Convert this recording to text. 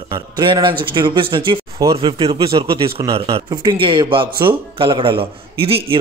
360 rupees నుంచి 450 rupees వరకు తీసుకున్నారు 15 KG box కలకడలో. ఇది.